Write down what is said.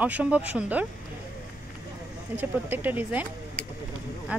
অসম্ভব সুন্দর। এই প্রত্যেকটা ডিজাইন।